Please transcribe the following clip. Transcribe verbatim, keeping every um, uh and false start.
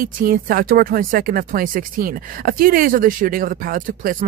eighteenth to October twenty-second of twenty sixteen. A few days of the shooting of the pilot took place on